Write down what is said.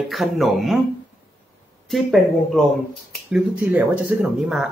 ขนม ที่เป็นวงกลมลืมทุกทีเลยว่าจะซื้อขนมนี้มา